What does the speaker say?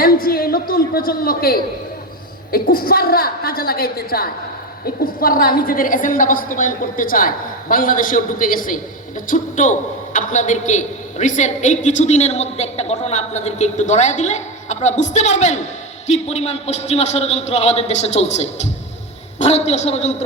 এই নতুন প্রজন্মকে এই কুফফাররা কাজে লাগাইতে চায়, এই কুফফাররা নিজেদের এজেন্ডা বাস্তবায়ন করতে চায়, বাংলাদেশেও ঢুকে গেছে। এটা ছোট্ট আপনাদেরকে রিসেন্ট এই কিছুদিনের মধ্যে একটা ঘটনা আপনাদেরকে একটু ধরায় দিলে আপনারা বুঝতে পারবেন কি পরিমাণ পশ্চিমা ষড়যন্ত্র আমাদের দেশে চলছে, ভারতীয় ষড়যন্ত্র।